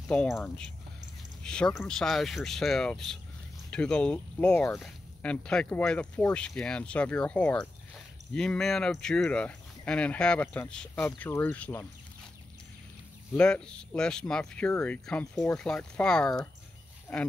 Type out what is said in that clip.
Thorns. Circumcise yourselves to the Lord, and take away the foreskins of your heart, ye men of Judah and inhabitants of Jerusalem. Lest my fury come forth like fire, and